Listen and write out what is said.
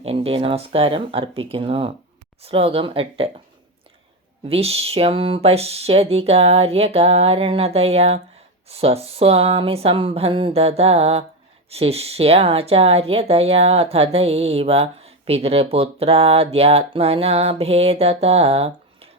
എന്റെ നമസ്കാരം അർപ്പിക്കുന്നു. ശ്ലോകം 8. വിശ്വം പശ്യതി കാര്യകാരണതയാ സ്വസ്വാമി സംബന്ധത ശിഷ്യാചാര്യതയാ തഥൈവ പിതൃപുത്രാദ്യാത്മനാ ഭേദത.